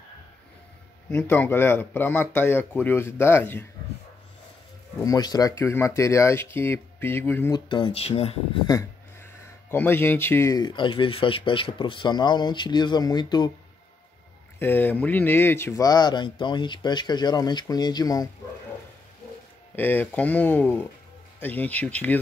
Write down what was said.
Então, galera, para matar aí a curiosidade, vou mostrar aqui os materiais que pisgos mutantes, né? Como a gente às vezes faz pesca profissional, não utiliza muito molinete, vara, então a gente pesca geralmente com linha de mão. Como a gente utiliza